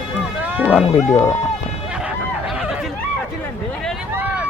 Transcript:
Puran video.